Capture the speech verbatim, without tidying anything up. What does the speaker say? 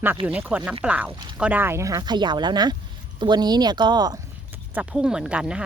หมักอยู่ในขวดน้ำเปล่าก็ได้นะคะเขย่าแล้วนะ ตัวนี้เนี่ยก็ จะพุ่งเหมือนกันนะคะ